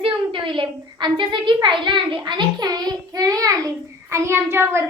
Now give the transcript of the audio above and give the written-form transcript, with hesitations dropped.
उमटविले, आमच्यासाठी फायला आणली, अनेक खेळणी खेळणी आणली आणि आमच्या वर्ग.